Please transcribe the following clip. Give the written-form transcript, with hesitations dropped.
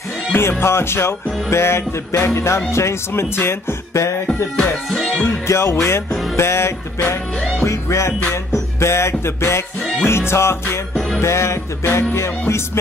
Me and Poncho, back to back, and I'm James Lemon 10, back to back. We go in, back to back, we rapping, back to back, we talking, back to back, and we.